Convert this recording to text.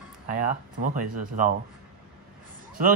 哎呀，怎么回事，石头？石头。